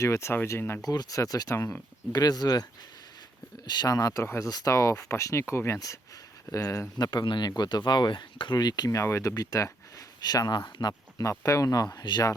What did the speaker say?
Chodziły cały dzień na górce, coś tam gryzły. Siana trochę zostało w paśniku, więc na pewno nie głodowały. Króliki miały dobite siana na pełno, ziarna.